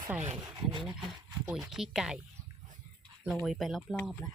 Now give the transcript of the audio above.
ใส่อันนี้นะคะ ปุ๋ยขี้ไก่ โรยไปรอบๆนะคะ